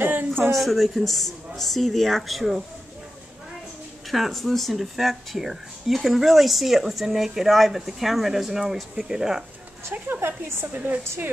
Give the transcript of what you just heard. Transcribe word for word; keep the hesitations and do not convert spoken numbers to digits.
Close And uh, so they can see the actual translucent effect here. You can really see it with the naked eye, but the camera doesn't always pick it up. Check out that piece over there too.